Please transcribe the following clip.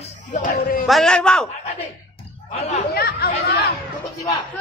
Balik lagi, Bau. Ya Allah. Tutup sih, Pak.